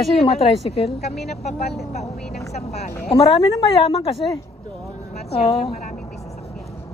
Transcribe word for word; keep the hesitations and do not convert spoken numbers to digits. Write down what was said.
Kasi yung mga tricycle. Kami na pabal, pauwi ng Zambales. O, marami na mayaman kasi. Doon. At Oo. maraming may sasakyan.